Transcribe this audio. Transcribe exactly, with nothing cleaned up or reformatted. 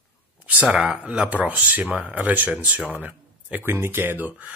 Sarà la prossima recensione. E quindi chiedo.